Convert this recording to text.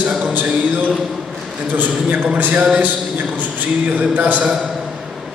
Ha conseguido dentro de sus líneas comerciales, líneas con subsidios de tasa.